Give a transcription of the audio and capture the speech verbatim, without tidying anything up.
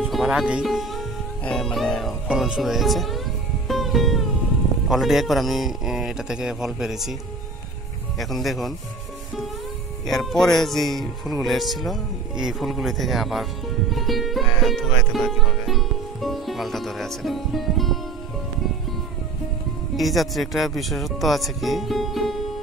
সবার আগেই মানে ফলন শুরু হয়েছে। অলরেডি একবার আমি এটা থেকে ফল পেরেছি। এখন দেখুন, এরপরে যে ফুলগুলো এসেছিল এই ফুলগুলি থেকে আবার থোকায় থোকায় কীভাবে মালটা ধরে আছে। দেখুন, এই যাত্রীর একটা বিশেষত্ব আছে কি,